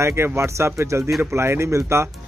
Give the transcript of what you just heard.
है कि व्हाट्सएप पे जल्दी रिप्लाई नहीं मिलता।